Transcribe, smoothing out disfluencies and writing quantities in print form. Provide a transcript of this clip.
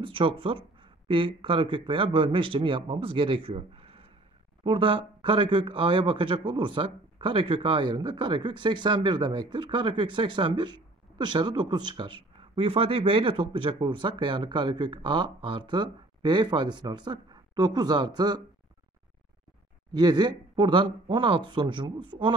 Çok zor. Bir karekök veya bölme işlemi yapmamız gerekiyor. Burada karekök A'ya bakacak olursak karekök A yerinde karekök 81 demektir. Karekök 81 dışarı 9 çıkar. Bu ifadeyi B ile toplayacak olursak, yani karekök A artı B ifadesini alırsak 9 artı 7, buradan 16 sonucumuz.